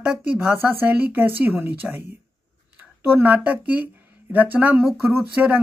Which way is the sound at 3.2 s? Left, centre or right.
Right.